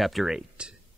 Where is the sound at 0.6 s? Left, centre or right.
Right.